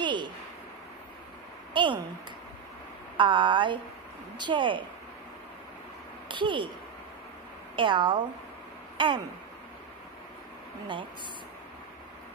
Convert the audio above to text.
G, ink, I, J, K, L, M. Next.